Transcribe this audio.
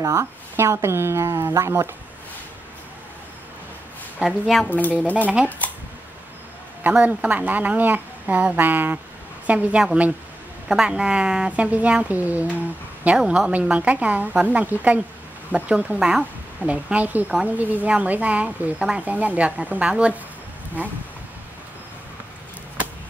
Nó theo từng loại một. Video của mình thì đến đây là hết. Cảm ơn các bạn đã lắng nghe và xem video của mình. Các bạn xem video thì nhớ ủng hộ mình bằng cách bấm đăng ký kênh, bật chuông thông báo để ngay khi có những cái video mới ra thì các bạn sẽ nhận được thông báo luôn. Đấy.